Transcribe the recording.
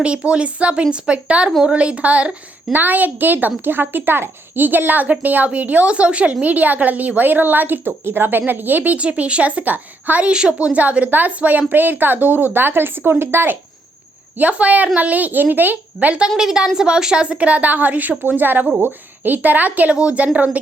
Police sub inspector Muralidhar ನಾಯಕ್ಗೆ ಧಮಕಿ ಹಾಕಿದ್ದಾರೆ. ಈ ಎಲ್ಲ ಘಟನೆಯ ವಿಡಿಯೋ ಸೋಷಿಯಲ್ ಮೀಡಿಯಾಗಳಲ್ಲಿ ವೈರಲ್ ಆಗಿತ್ತು. ಇದರ ಬೆನ್ನಲ್ಲಿಯೇ ಬಿಜೆಪಿ ಶಾಸಕ ಹರೀಶ್ ಪೂಂಜಾ ವಿರುದ್ಧ ಸ್ವಯಂ ಪ್ರೇರಿತ ದೂರು ದಾಖಲಿಸಿಕೊಂಡಿದ್ದಾರೆ. ಎಫ್ಐಆರ್ನಲ್ಲಿ ಏನಿದೆ? ಬೆಳ್ತಂಗಡಿ ವಿಧಾನಸಭಾ ಶಾಸಕರಾದ ಹರೀಶ್ ಪೂಂಜಾರವರು ಇತರ ಕೆಲವು ಜನರೊಂದಿಗೆ.